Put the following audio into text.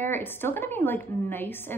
It's still gonna be like nice and